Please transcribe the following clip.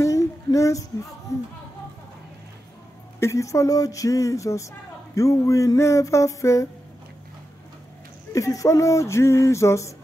Sickness. If you follow Jesus, you will never fail. If you follow Jesus.